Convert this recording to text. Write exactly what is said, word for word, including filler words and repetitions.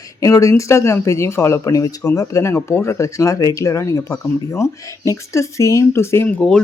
எங்களோட Instagram பேஜையும் follow பண்ணி வச்சுக்கோங்க. அப்போ தான் நாங்கள் போடுற கலெக்ஷன்லாம் ரெகுலராக நீங்கள் பார்க்க முடியும். Next same to same gold.